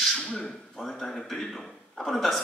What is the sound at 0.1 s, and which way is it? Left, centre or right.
A man's voice, centre.